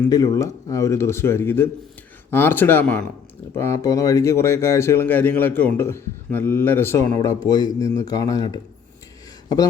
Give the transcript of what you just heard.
എൻഡിലുള്ള ആ ഒരു ദൃശ്യമായിരിക്കും. ഇത് ആർച്ച് ഡാമാണ്. അപ്പോൾ ആ പോകുന്ന വഴിക്ക് കുറേ കാഴ്ചകളും കാര്യങ്ങളൊക്കെ ഉണ്ട്. നല്ല രസമാണ് അവിടെ പോയി നിന്ന് കാണാനായിട്ട്. അപ്പോൾ.